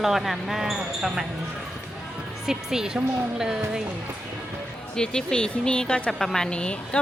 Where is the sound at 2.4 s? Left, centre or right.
Centre.